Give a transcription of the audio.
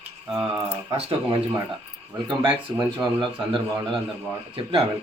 First ఒక మంచి మాట, welcome back Suman Shivan blogs. అందరు బాగుండాలి, అందరు బాగుండాలి చెప్పినా.